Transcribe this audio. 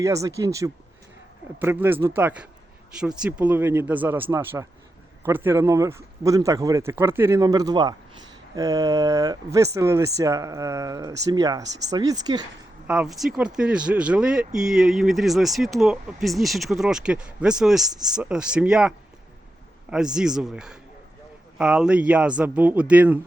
Я закінчив приблизно так, що в цій половині, де зараз наша квартира номер, будемо так говорити, квартирі номер 2 виселилися сім'я Савіцьких, а в цій квартирі жили і їм відрізали світло пізнішечку трошки, виселилася сім'я Азізових. Але я забув один.